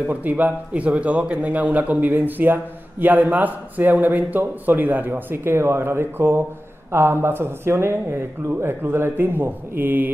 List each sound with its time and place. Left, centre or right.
0.1 s speech: right